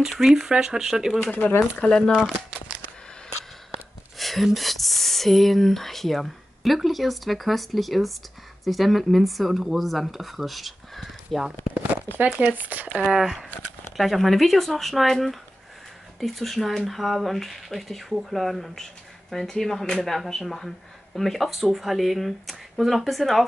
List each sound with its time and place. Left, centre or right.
0.1 s speech: centre
1.2 s speech: left
1.9 s speech: centre
4.2 s speech: centre
12.5 s speech: right
13.0 s speech: centre